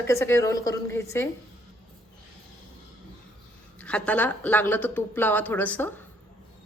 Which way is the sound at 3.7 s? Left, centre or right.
Centre.